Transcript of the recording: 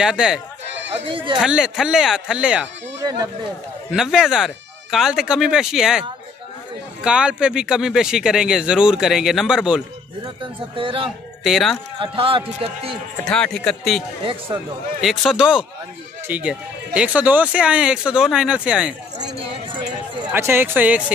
ज्यादा है। अभी। ਥੱਲੇ ਥੱਲੇ ਆ, ਥੱਲੇ ਆ। पूरे 90। 90,000। काल ते कमी बेशी है? काल पे भी कमी बेशी करेंगे, जरूर करेंगे। नंबर बोल। 0313। 13। 6831। 6831। 102। 102, ठीक है। 102 से आए हैं, 102 नाइनल से आए हैं? अच्छा, 101 से।